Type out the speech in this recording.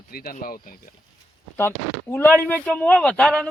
ત્રીજાને લાવો તમે પેલા. ઉલાડી મેં ચમ હોય વધારાનું.